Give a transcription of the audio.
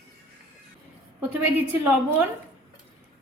প্রথমে দিচ্ছি লবণ।